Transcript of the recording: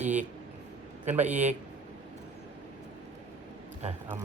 อีก ขึ้นไปอีก อ่ะเอา